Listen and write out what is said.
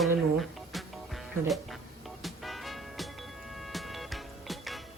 เลยหนู นั่นแหละ